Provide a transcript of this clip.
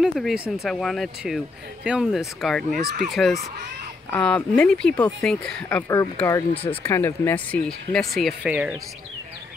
One of the reasons I wanted to film this garden is because many people think of herb gardens as kind of messy, messy affairs.